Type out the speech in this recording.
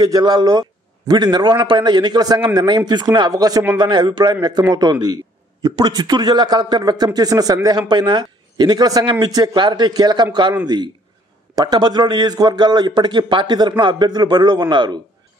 జిల్లాల్లో వీటి నిర్వహణపైన ఎన్నికల సంఘం నిర్ణయం తీసుకునే అవకాశం ఉందనే అభిప్రాయం వ్యక్తమవుతోంది. ఇప్పుడు చిత్తూరు జిల్లా కలెక్టర్ వ్యక్తం చేసిన సందేహంపైన ఎన్నికల సంఘం ఇచ్చే క్లారిటీ కీలకం కానుంది. పట్టభద్రుల నియోజకవర్గాల్లో ఇప్పటికీ పార్టీ తరఫున అభ్యర్థులు బరిలో ఉన్నారు.